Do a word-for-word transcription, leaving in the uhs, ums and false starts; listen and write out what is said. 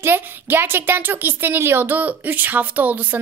Gerçekten çok isteniliyordu. üç hafta oldu sanırım.